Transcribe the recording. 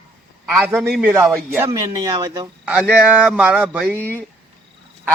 આજે નહીં મેળાવે યાર. શેમ મેળ નહીં આવે તો? અલ્યા મારા ભાઈ.